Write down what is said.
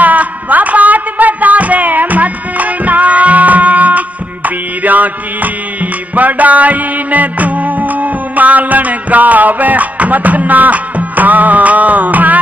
वा बात बतावे मत ना। बीरा की बड़ाई ने तू मालन गावे मत ना। हाँ।